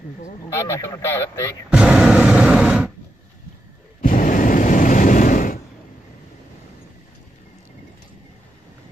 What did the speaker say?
Anlaşıldı, sağ ol, peki.